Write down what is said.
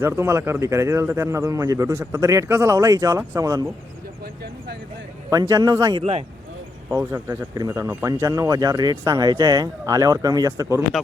जर तुम्हाला खरेदी करायची असेल तर त्यांना तुम्ही म्हणजे भेटू शकता. तर रेट कसा लावला हिच्यावाला समाधान भाऊ? 95 सांगितलं आहे. पाहू शकता शेतकरी मित्रांनो, 95,000 रेट सांगायचे आहे. आल्यावर कमी जास्त करून टाकू.